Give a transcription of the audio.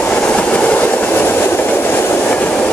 (no speech)